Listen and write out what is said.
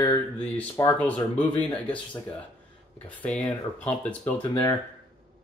The sparkles are moving. I guess there's like a fan or pump that's built in there.